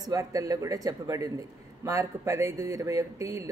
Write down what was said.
వార్తల్లో కూడా చెప్పబడింది. మార్కు 15:21.